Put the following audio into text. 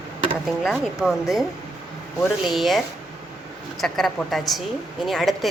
பார்த்தீங்களா? இப்போ வந்து ஒரு லேயர் சர்க்கரை போட்டாச்சு. இனி அடுத்த